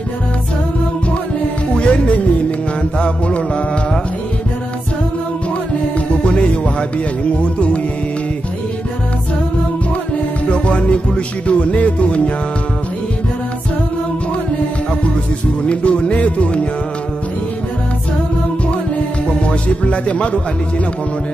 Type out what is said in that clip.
U ye ne ɲininka n taabolo la. U ko ko ne ye wahabiya ye, n ko n t'o ye. Dɔgɔnin kulusi don, ne t'o ɲa. A kulusi surunin don, ne t'o ɲa. Bɔnbɔnsi bila tɛ ma don alijinɛ kɔnɔ dɛ.